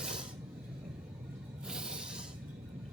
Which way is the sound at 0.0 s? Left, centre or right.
Centre.